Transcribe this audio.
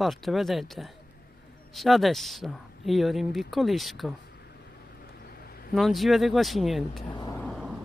Parte, vedete, se adesso io rimpiccolisco non si vede quasi niente.